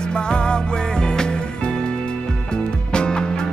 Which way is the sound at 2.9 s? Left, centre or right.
Left.